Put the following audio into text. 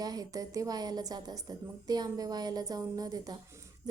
आहेत तर ते वायाला जात असतात. मग ते आंबे वायाला जाऊन न देता.